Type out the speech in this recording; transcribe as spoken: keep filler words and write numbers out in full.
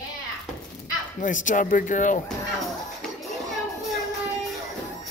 Nice job, big girl. Wow. There you go, Lorelei.